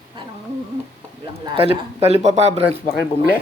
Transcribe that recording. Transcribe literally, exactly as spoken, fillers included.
Parang walang lasa. Talip, talipapa branch ba kayo bumili?